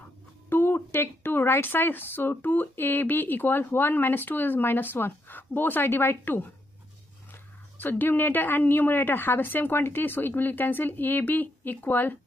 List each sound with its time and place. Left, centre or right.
0.5 s speech: left
7.8 s speech: left